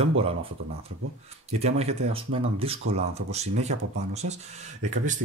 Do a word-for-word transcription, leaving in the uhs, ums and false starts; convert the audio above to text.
Δεν μπορώ με αυτόν τον άνθρωπο, γιατί άμα έχετε, ας πούμε, έναν δύσκολο άνθρωπο συνέχεια από πάνω σας, ε, κάποια στιγμή.